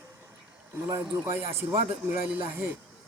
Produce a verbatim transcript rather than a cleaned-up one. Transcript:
मला जो काही आशीर्वाद मिळालेला आहे.